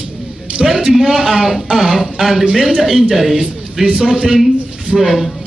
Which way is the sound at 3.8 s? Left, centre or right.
Right.